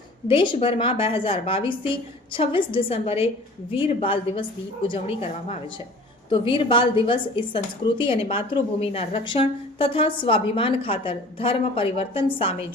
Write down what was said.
દેશભરમાં 2022થી 26 ડિસેમ્બરે વીર બાલ દિવસની ઉજવણી કરવામાં આવે છે. તો વીર બાલ દિવસ એ સંસ્કૃતિ અને માતૃભૂમિના રક્ષણ તથા સ્વાભિમાન ખાતર ધર્મ પરિવર્તન સામે.